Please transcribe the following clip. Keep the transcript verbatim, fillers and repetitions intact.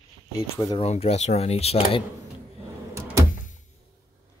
Each with their own dresser on each side.